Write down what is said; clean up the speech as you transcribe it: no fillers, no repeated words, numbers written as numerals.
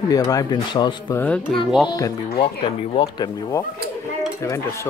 We arrived in Salzburg. We walked and we walked and we walked and we walked. We went to so